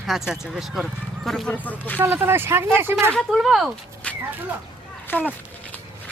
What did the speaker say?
আচ্ছা আচ্ছা, বেশ, করো করো করো করো করো। চলো চলো, শাক নিয়ে আসি মা। তুলবো। চলো।